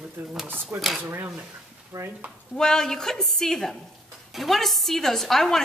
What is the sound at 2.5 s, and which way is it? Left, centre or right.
A woman's voice, centre.